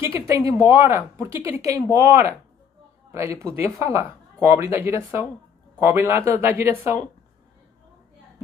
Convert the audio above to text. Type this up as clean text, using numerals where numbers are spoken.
Que que ele está indo embora? Por que que ele quer ir embora? Para ele poder falar. Cobrem da direção. Cobrem lá da direção.